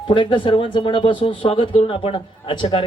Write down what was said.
पुन्हा एकदा सर्वांचं मनापासून स्वागत करून आपण आजच्या कार्य.